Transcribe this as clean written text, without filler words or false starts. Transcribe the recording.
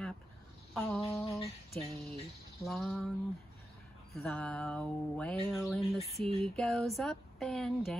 All day long. The whale in the sea goes up and down.